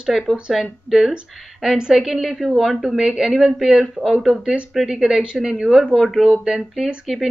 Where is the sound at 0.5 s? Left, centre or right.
Centre.